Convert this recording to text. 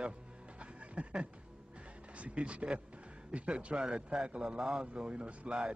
See Jeff, trying to tackle Alonzo, slide.